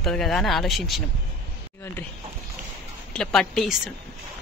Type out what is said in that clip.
కదా అని ఆలోచించినాం. ఇదిగోండ్రి, ఇట్లా పట్టి ఇస్తుండు.